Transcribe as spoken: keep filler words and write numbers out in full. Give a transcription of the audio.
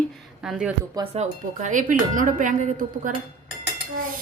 ನಂದು ಇವತ್ತು ಉಪವಾಸ. ಉಪ್ಪು ಖಾರ. ಏ ಪಿಲ್ಲು, ನೋಡಪ್ಪ, ಹೆಂಗಾಗೈತೆ ಉಪ್ಪು ಖಾರ.